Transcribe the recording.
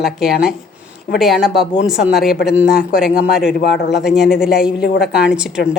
ഒക്കെയാണ്. ഇവിടെയാണ് ബബൂൺസ് എന്നറിയപ്പെടുന്ന കുരങ്ങന്മാർ ഒരുപാടുള്ളത്. ഞാനിത് ലൈവിലൂടെ കാണിച്ചിട്ടുണ്ട്.